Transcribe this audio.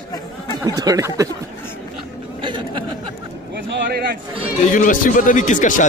थोड़ी देर। यूनिवर्सिटी पता नहीं किसका शादी।